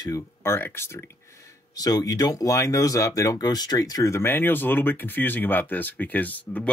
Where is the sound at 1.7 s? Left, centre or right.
Left.